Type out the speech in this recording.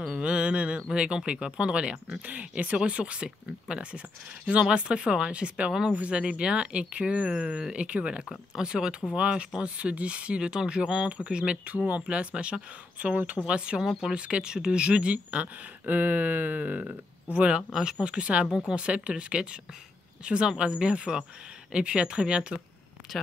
Vous avez compris quoi, prendre l'air et se ressourcer. Voilà, c'est ça. Je vous embrasse très fort, hein. J'espère vraiment que vous allez bien et que voilà quoi. On se retrouvera, je pense, d'ici le temps que je rentre, que je mette tout en place, machin. On se retrouvera sûrement pour le sketch de jeudi, hein. Voilà, hein, je pense que c'est un bon concept, le sketch. Je vous embrasse bien fort. Et puis à très bientôt.